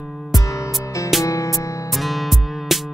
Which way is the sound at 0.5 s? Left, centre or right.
Left.